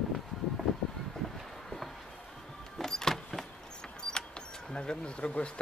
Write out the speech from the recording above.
Наверное, с другой стороны.